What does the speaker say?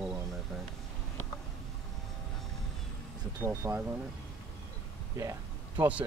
On that thing. Is it 12.5 on it? Yeah, 12.6.